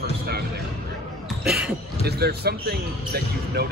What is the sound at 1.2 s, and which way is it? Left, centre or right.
Basketball bounce, centre.